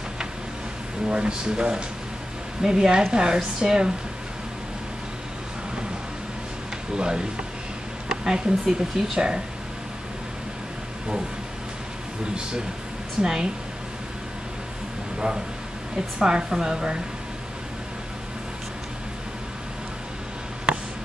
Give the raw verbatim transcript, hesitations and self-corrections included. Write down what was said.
And why do you say that? Maybe I have powers too. Ah, like? I can see the future. Whoa. What do you say? Tonight. What about it? It's far from over.